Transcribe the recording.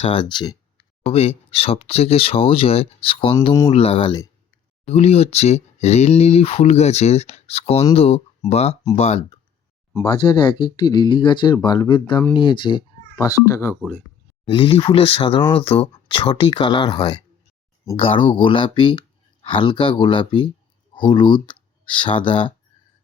সাহায্যে। তবে সবথেকে সহজ হয় স্কন্দমূল লাগালে। এগুলি হচ্ছে রেন লিলি ফুল গাছের স্কন্দ বা বাল্ব। বাজারে এক একটি লিলি গাছের বাল্বের দাম নিয়েছে 5 টাকা করে। লিলি ফুলের সাধারণত 6টি কালার হয়: গাঢ় গোলাপি, হালকা গোলাপি, হলুদ, সাদা।